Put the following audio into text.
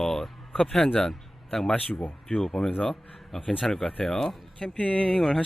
커피 한 잔 딱 마시고 view 보면서 괜찮을 것 같아요. 캠핑을.